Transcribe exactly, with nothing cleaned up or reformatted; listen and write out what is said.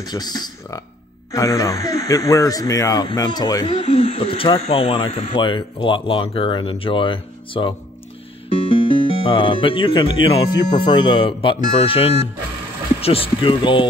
Just, uh, I don't know. It wears me out mentally. But the trackball one I can play a lot longer and enjoy. So, uh, but you can, you know, if you prefer the button version, just Google.